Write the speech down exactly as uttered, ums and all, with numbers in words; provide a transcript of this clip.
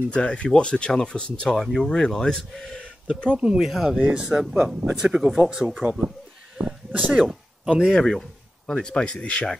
And uh, if you watch the channel for some time, you'll realise the problem we have is, uh, well, a typical Vauxhall problem. The seal on the aerial. Well, it's basically shagged.